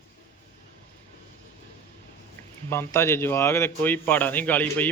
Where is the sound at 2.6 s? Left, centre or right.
Centre.